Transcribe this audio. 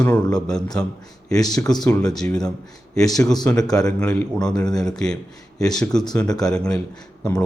ോടുള്ള ബന്ധം, യേശുക്രിസ്തുവിലുള്ള ജീവിതം, യേശുക്രിസ്തുവിന്റെ കരങ്ങളിൽ ഉണർന്നെഴുന്നേൽക്കുകയും യേശുക്രിസ്തുവിന്റെ കരങ്ങളിൽ നമ്മൾ.